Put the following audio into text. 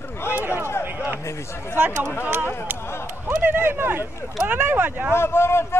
Svaka mu čast. On je najmanji. Ona je najmanja.